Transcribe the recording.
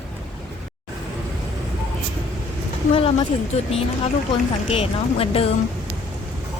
เมื่อเรามาถึงจุดนี้นะคะ ทุกคนสังเกตเนาะเหมือนเดิม